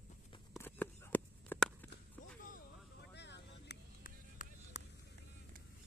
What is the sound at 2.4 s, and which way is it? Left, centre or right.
Vehicle, left.